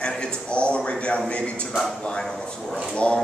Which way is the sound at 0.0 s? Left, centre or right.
Centre.